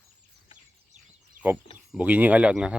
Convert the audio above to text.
กบบุกินเหยื่อแล้วนะครับ